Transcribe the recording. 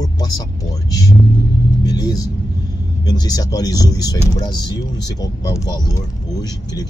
Passaporte, beleza? Eu não sei se atualizou isso aí no Brasil, não sei qual é o valor hoje, queria que